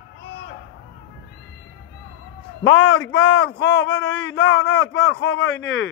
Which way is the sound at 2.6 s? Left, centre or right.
Left.